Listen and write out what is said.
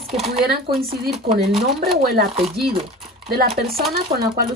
Que pudieran coincidir con el nombre o el apellido de la persona con la cual